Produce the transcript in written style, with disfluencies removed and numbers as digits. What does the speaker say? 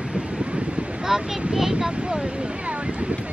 Go get Jacob for me.